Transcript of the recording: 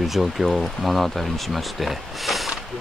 状況を目の当たりにしまして。